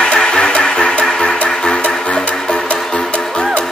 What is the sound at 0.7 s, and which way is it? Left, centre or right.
Music, left.